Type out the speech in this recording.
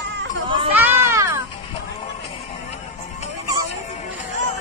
Isa!